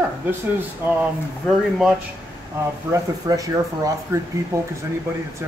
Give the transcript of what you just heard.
This is very much a breath of fresh air for off-grid people, because anybody that's